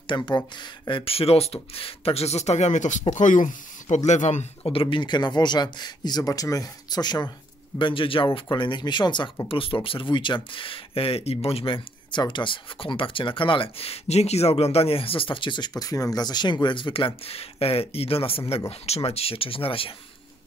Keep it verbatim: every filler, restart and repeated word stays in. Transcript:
Tempo przyrostu. Także zostawiamy to w spokoju, podlewam odrobinkę nawożę i zobaczymy, co się będzie działo w kolejnych miesiącach. Po prostu obserwujcie i bądźmy cały czas w kontakcie na kanale. Dzięki za oglądanie, zostawcie coś pod filmem dla zasięgu, jak zwykle, i do następnego. Trzymajcie się, cześć, na razie.